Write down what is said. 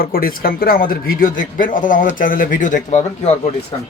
Code scan করে আমাদের video দেখবেন, অর্থাৎ আমাদের চ্যানেলে ভিডিও দেখতে পারবেন QR code scan.